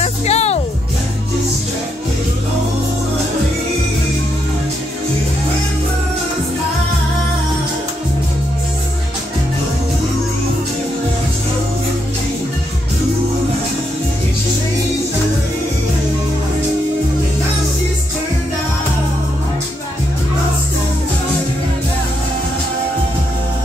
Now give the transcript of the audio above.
Let's go.